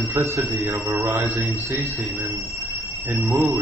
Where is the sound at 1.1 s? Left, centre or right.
Right.